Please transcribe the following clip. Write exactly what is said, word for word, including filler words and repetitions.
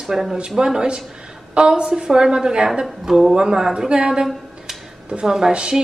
Se for à noite, boa noite. Ou se for madrugada, boa madrugada. Tô falando baixinho.